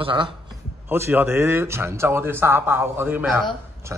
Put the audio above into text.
上啦，好似我哋呢啲長洲嗰啲沙包嗰啲咩啊？長。